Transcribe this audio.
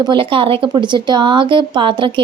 ഇതുപോലെ കറയൊക്കെ പിടിച്ചിട്ട് ആകെ പാത്രം.